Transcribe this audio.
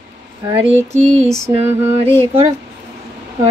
হরে কৃষ্ণ হরে করো।